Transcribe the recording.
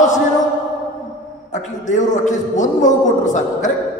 ನೀನು? ದೇವರು ಅಟ್ಲೀಸ್ಟ್ ಒಂದು ಮಗು ಕೊಟ್ಟರು ಸಾಕು, ಕರೆಕ್ಟ್?